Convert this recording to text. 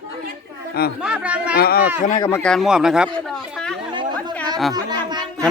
มอบรางวัล เอาคณะกรรมการมอบนะครับ อ่ะ ค